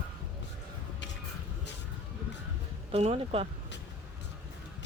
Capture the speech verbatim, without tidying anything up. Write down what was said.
ตรงนู้นดีกว่า